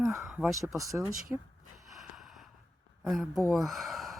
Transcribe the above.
Ваші посилочки, бо